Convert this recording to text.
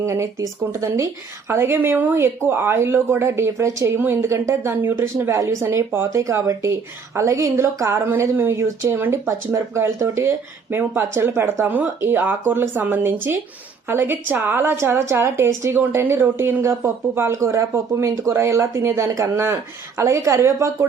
అనేది తీసుకుంటుందండి. అలాగే మేము ఎక్కువ ఆయిల్లో కూడా డీప్ ఫ్రై చేయము, ఎందుకంటే దాని న్యూట్రిషన్ వాల్యూస్ అనేవి పోతాయి కాబట్టి. అలాగే ఇందులో కారం అనేది మేము యూజ్ చేయమండి. పచ్చిమిరపకాయలతోటి మేము పచ్చళ్ళు పెడతాము ఈ ఆకుకూరలకు సంబంధించి. అలాగే చాలా చాలా చాలా టేస్టీగా ఉంటాయండి. రొటీన్గా పప్పు పాలకూర, పప్పు మెంతికూర ఇలా తినేదానికన్నా. అలాగే కరివేపాకు కూడా.